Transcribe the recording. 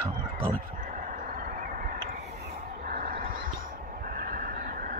Bollocks.